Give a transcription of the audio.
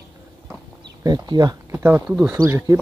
Vem aqui, ó, que tava tudo sujo aqui.